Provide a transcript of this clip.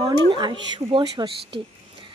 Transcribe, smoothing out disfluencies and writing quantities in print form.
Morning আর শুভ ষষ্ঠী।